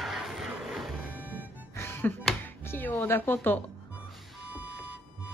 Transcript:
器用だこと。